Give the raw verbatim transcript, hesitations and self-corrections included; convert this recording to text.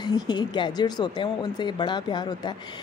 ये गैजेट्स होते हैं, वो उनसे बड़ा प्यार होता है।